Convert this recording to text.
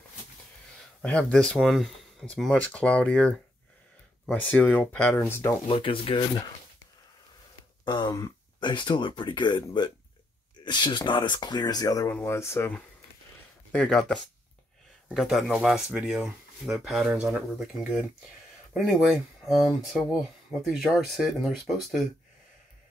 I have this one. It's much cloudier. Mycelial patterns don't look as good. They still look pretty good, but it's just not as clear as the other one was. So I think I got that in the last video. The patterns on it were looking good. But anyway, so we'll let these jars sit, and they're supposed to